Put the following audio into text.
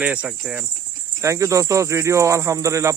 ले सकते हैं। Thank you दोस्तों, वीडियो अल्हम्दुलिल्लाह।